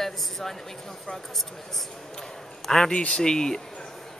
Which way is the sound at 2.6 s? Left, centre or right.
Centre.